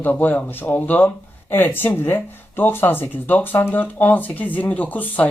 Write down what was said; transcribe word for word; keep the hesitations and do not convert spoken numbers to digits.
Da boyamış oldum. Evet, şimdi de doksan sekiz, doksan dört, on sekiz, yirmi dokuz sayı.